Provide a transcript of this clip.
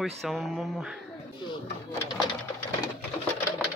Ось.